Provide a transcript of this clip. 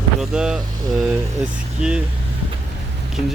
Burada eski 2.